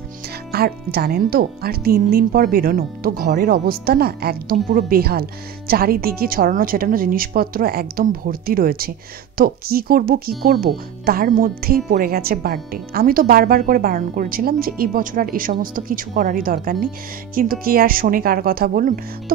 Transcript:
আর জানেন তো, আর 3 দিন পর বেরোনো, তো ঘরের অবস্থা না একদম পুরো বেহাল, চারিদিকে ছড়ানো ছেটানো জিনিসপত্র একদম ভর্তি রয়েছে। তো কি করব কি করব, তার মধ্যেই পড়ে গেছে বার্থডে। আমি তো বারবার করে বারণ করেছিলাম যে এই বছর আর এই সমস্ত কিছু করারই দরকার নেই, কিন্তু কে আর শোনে কার কথা বলুন। তো।